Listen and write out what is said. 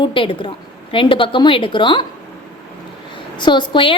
Root எடுக்கிறோம், ரெண்டு பக்கமும் எடுக்கிறோம். So square.